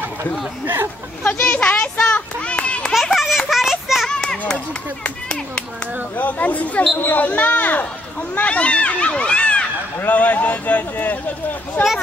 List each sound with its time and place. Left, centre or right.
1.2 s a sound: left
3.2 s children playing: centre
4.1 s children playing: centre
6.1 s speech: left
8.4 s speech: left
9.9 s speech: left